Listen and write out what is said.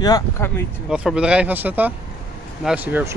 Ja, ik ga het mee doen. Wat voor bedrijf was dat dan? Nou is hij weer op.